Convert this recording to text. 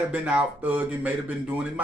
Have been out thugging, may have been doing it.